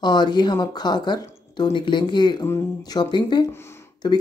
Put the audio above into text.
और ये हम अब खा कर तो निकलेंगे शॉपिंग पे। तो भी।